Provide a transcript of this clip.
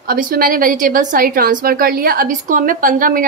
अब इसमें मैंने वेजिटेबल्स सारी ट्रांसफ़र कर लिया। अब इसको हमें 15 मिनट।